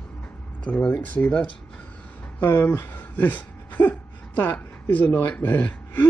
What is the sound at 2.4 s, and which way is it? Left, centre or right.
Speech, left.